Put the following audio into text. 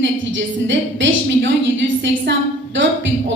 Neticesinde 5 milyon 784 bin.